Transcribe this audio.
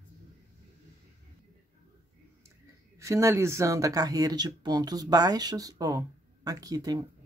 Finalizando a carreira de pontos baixos, ó, aqui tem.